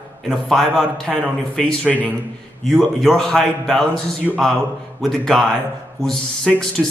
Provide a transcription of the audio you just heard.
and a 5 out of 10 on your face rating, your height balances you out with a guy who's 6 to